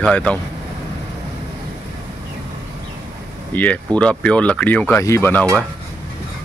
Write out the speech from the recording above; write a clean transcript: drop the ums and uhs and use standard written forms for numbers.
दिखा देता हूँ, ये पूरा प्योर लकड़ियों का ही बना हुआ है।